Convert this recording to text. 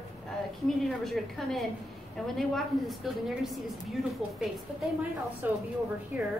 Community members are going to come in, and when they walk into this building, they're going to see this beautiful face, but they might also be over here.